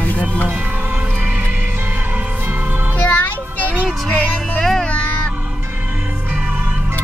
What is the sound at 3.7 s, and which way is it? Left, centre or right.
Music, right.